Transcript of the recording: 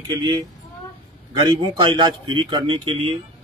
के लिए, गरीबों का इलाज फ्री करने के लिए।